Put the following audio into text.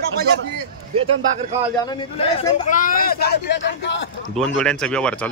बेसन भाकर खावायला जाणार नाही तुला. दोन जोड्यांचा व्यवहार चालू.